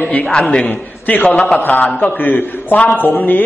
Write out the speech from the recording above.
อีกอันหนึ่งที่เขารับประทานก็คือความขมนี้